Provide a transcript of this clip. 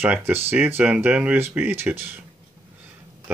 Extract the seeds and then we eat it.